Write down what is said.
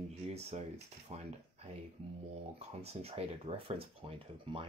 Use those to find a more concentrated reference point of my